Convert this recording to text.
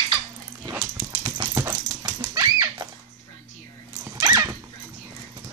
Last frontier is the new frontier.